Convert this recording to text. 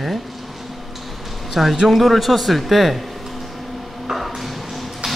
자, 이 정도를 쳤을 때.